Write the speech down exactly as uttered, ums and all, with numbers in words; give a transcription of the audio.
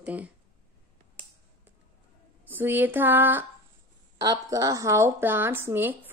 हैं। सो ये था आपका how plants make.